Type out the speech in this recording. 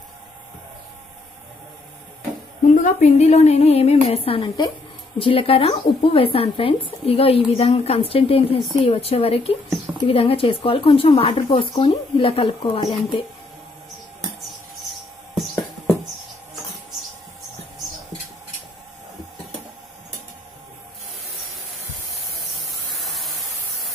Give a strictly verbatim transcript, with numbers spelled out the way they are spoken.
ముందుగా పిండిలో నేను ఏమేమి వేసానంటే జీలకర్ర, ఉప్పు వేసాను ఫ్రెండ్స్. ఇగో ఈ విధంగా కన్సిస్టెన్సీ వచ్చే వరకు ఈ విధంగా చేసుకోవాలి. కొంచెం వాటర్ పోసుకొని ఇలా కలుపుకోవాలి అంతే.